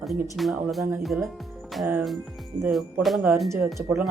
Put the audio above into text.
வதங்கிடுச்சிங்களா? அவ்வளோதாங்க. இதில் இந்த புடலங்காய் அரிஞ்சு வச்ச புடலங்காய்.